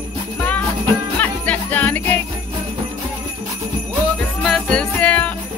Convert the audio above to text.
That Johnny Cake. Christmas is here.